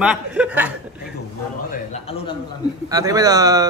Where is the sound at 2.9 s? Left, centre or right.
Centre.